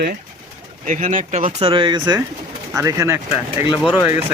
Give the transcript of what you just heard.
এখানে একটা বাচ্চা রয়ে গেছে, আর এখানে একটা, এগুলো বড় হয়ে গেছে।